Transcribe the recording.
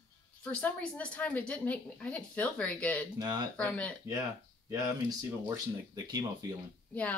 For some reason this time it didn't make me, I didn't feel very good from it. Yeah. Yeah, I mean, it's even worse than the chemo feeling. Yeah.